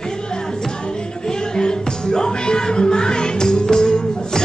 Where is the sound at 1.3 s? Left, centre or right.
Left.